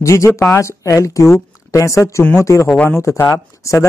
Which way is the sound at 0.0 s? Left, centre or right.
Left.